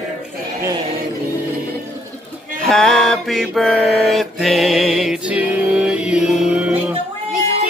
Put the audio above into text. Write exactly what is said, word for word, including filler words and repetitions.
Happy birthday to you.